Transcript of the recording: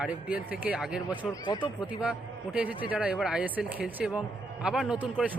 RFDL থেকে আগের বছর কত প্রতিভা উঠে এসেছে যারা এবার ISL খেলছে এবং আবার নতুন করে।